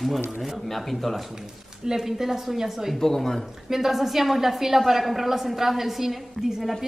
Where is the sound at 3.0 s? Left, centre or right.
Centre.